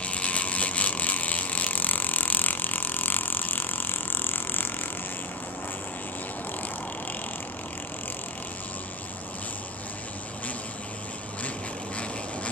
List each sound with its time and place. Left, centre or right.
0.0 s ratchet: left